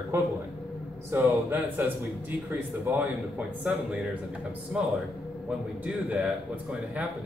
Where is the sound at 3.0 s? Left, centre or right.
Centre.